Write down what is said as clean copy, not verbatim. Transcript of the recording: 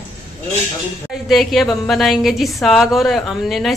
देखिए अब हम बनाएंगे जी साग, और हमने ना।